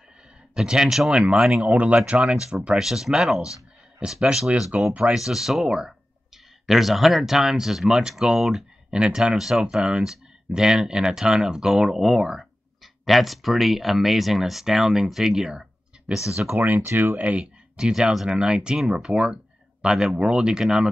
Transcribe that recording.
Potential in mining old electronics for precious metals, especially as gold prices soar. There's 100 times as much gold in a ton of cell phones than in a ton of gold ore. That's pretty amazing and astounding figure. This is according to a 2019 report by the World Economic